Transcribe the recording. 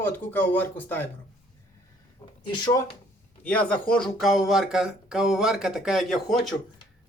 Таку кавоварку з таймером. І що? Я заходжу, кавоварка така, як я хочу.